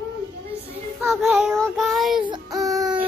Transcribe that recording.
Okay, well guys,